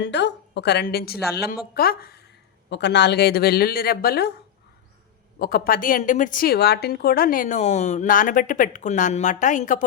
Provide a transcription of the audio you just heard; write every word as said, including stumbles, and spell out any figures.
ఒక రెండించుల అల్లం ముక్క, ఒక నాలుగైదు వెల్లుల్లి రెబ్బలు, ఒక పది ఎండుమిర్చి, వాటిని కూడా నేను నానబెట్టి పెట్టుకున్నాను అనమాట. ఇంకా.